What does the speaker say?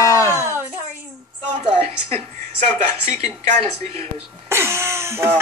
How are you? Sometimes. Sometimes he can kind of speak English.